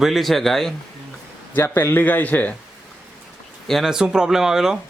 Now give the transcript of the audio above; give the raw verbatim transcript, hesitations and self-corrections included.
ઉભેલી છે ગાય, જે આ પહેલી ગાય છે, એને શું પ્રોબ્લેમ આવેલો?